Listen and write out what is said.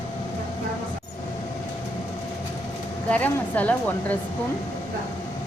Garam masala 1.5 spoon.